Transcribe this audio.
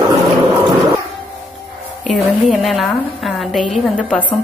இது வந்து என்னன்னா டெய்லி வந்து பசும்.